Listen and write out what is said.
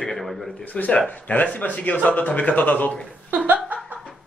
とかでも言われて、そしたら長嶋茂雄さんの食べ方だぞとか言って。